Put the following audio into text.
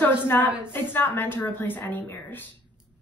So it's not meant to replace any mirrors.